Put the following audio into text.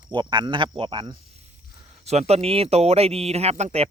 อวบอันนะครับอวบอัน ส่วนต้นนี้โตได้ดีนะครับ ตั้งแต่